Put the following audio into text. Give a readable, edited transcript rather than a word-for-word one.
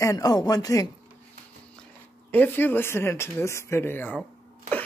And oh, one thing. If you're listening to this video,